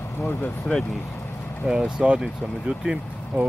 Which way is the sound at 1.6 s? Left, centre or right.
Centre.